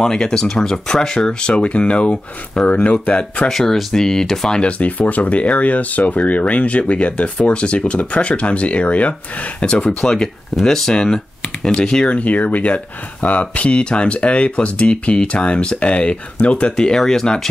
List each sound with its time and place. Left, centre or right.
0.0 s speech: centre
3.4 s speech: centre
4.6 s speech: left
12.2 s speech: left; by 17.5 s centre